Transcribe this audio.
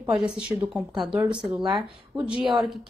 Pode assistir do computador, do celular, o dia, a hora que